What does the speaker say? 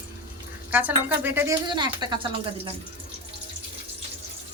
কাঁচা লঙ্কা বেটে দিয়েছি জন্য একটা কাঁচা লঙ্কা দিলাম।